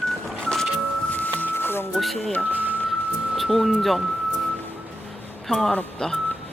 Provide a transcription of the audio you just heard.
그런 곳이에요. 좋은 점, 평화롭다.